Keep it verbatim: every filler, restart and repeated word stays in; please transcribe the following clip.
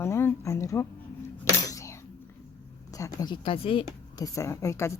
이거는 안으로 넣어주세요. 자, 여기까지 됐어요. 여기까지.